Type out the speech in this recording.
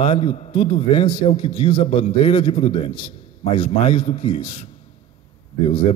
Tudo vence, é o que diz a bandeira de Prudente. Mas mais do que isso, Deus é